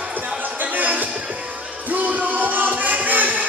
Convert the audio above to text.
You know I'm in.